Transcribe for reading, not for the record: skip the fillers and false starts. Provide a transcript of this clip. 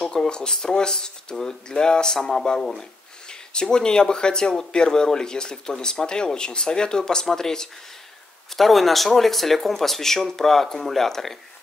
Шоковых устройств для самообороны. Сегодня я бы хотел, вот первый ролик, если кто не смотрел, очень советую посмотреть. Второй наш ролик целиком посвящен про аккумуляторы.